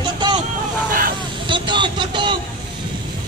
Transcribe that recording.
Tutup. Tutup, tutup.